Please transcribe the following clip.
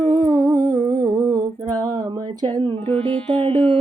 రామచంద్రుడితడు.